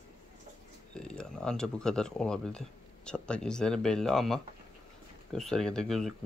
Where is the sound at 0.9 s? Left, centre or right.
Centre.